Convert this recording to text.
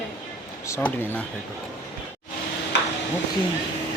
79, right, okay. Okay.